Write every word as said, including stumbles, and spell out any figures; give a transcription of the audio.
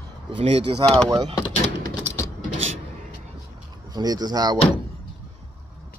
We finna hit this highway. We finna hit this highway.